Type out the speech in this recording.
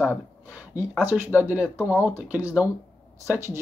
E a assertividade dele é tão alta que eles dão 7 dias.